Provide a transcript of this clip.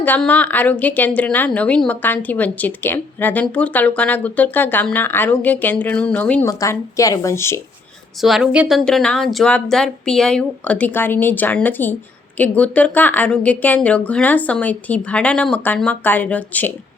ગામમાં આરોગ્ય કેન્દ્રના નવીન મકાનથી વંચિત કેમ? રાધનપુર તાલુકાના ગોતરકા ગામના આરોગ્ય કેન્દ્રનું નવીન મકાન ક્યારે બનશે? શું આરોગ્ય તંત્રના જવાબદાર પીઆઈયુ અધિકારીને જાણ નથી કે ગોતરકા આરોગ્ય કેન્દ્ર ઘણા સમયથી ભાડાના મકાનમાં કાર્યરત છે?